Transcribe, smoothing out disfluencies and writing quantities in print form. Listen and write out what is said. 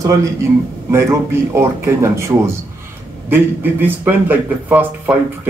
Naturally in Nairobi or Kenyan shows, they spend like the first 5 to